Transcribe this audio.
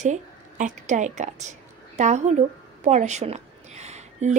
একটাই কাজ, তা হলো পড়াশোনা।